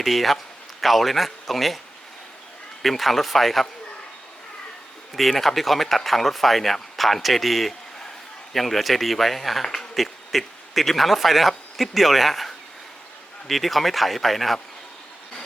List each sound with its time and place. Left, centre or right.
0.0 s speech: centre
2.8 s speech: centre
5.1 s a man's voice: centre